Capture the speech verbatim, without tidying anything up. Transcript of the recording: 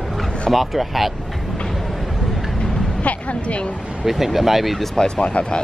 I'm after a hat. Hat hunting. We think that maybe this place might have hats.